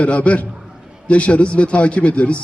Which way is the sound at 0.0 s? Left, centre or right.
Left.